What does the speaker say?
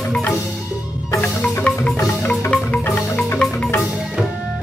(no speech)